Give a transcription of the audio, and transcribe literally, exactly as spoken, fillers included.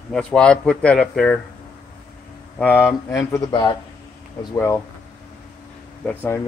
That's why I put that up there. Um, and for the back as well. That's not even